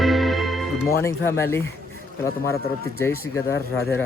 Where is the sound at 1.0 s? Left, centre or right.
Centre.